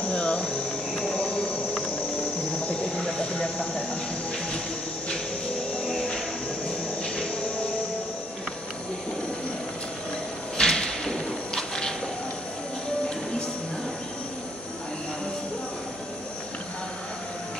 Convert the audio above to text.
Ja.